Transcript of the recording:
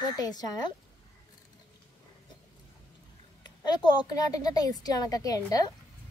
ടേസ്റ്റാണ്. ഒരു കോക്കനട്ടിന്റെ ടേസ്റ്റ് കണക്കൊക്കെ ഉണ്ട്.